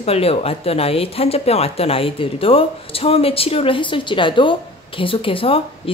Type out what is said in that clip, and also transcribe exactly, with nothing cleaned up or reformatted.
벌레 왔던 아이, 탄저병 왔던 아이들도 처음에 치료를 했을지라도 계속해서 이